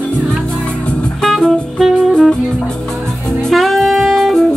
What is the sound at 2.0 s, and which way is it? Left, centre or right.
Music, centre.